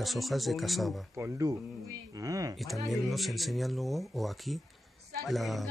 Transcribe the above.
Las hojas de cassava. Pondú. Y también nos enseñan luego, o aquí, la